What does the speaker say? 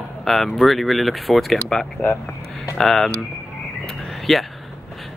Really, really looking forward to getting back there. Yeah.